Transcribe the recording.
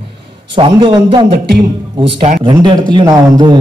So அங்கே வந்து அந்த டீம் ஸ்டாண்ட் ரெண்டு இடத்துலையும் நான் வந்து.